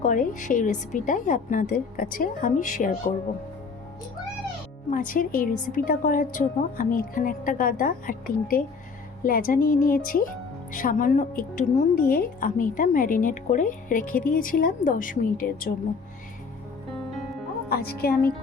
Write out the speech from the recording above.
করে সেই রেসিপিটাই আপনাদের কাছে আমি শেয়ার করব। মাছের এই রেসিপিটা করার জন্য আমি এখানে একটা গাদা আর তিনটে লেজা নিয়ে নিয়েছি। সামান্য একটু নুন দিয়ে আমি এটা ম্যারিনেট করে রেখে দিয়েছিলাম 10 মিনিটের জন্য। আজকে আমি